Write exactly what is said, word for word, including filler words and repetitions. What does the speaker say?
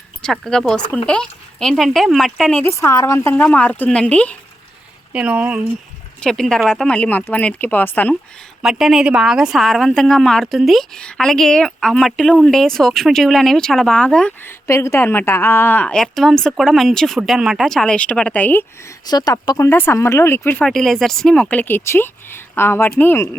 చక్కగా పోసుకుంటే ఏంటంటే మట్టి అనేది సారవంతంగా మారుతుందండి. నేను చెప్పిన తర్వాత మళ్ళీ మొత్తం అన్నిటికీ పోస్తాను. మట్టి అనేది బాగా సారవంతంగా మారుతుంది. అలాగే ఆ మట్టిలో ఉండే సూక్ష్మజీవులు అనేవి చాలా బాగా పెరుగుతాయి అన్నమాట. ఆ ఎర్త్వామ్స్ కూడా మంచి ఫుడ్ అనమాట, చాలా ఇష్టపడతాయి. సో తప్పకుండా సమ్మర్లో లిక్విడ్ ఫర్టిలైజర్స్ని మొక్కలకి ఇచ్చి వాటిని.